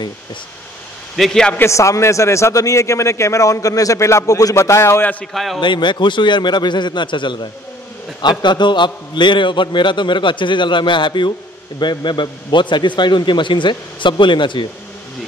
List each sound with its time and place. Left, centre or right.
1.1 s a man's voice: centre
1.7 s a man's voice: left
5.2 s a man's voice: centre
5.6 s a man's voice: left
8.2 s a man's voice: left
11.8 s a man's voice: left